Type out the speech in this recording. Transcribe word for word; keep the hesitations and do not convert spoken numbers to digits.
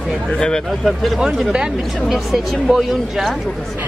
Evet. Onun için ben bütün bir seçim boyunca